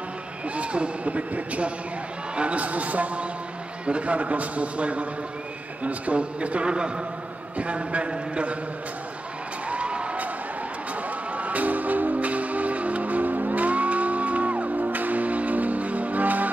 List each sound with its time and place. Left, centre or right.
0.6 s a man's voice: right
9.7 s a sound: right
11.3 s music: right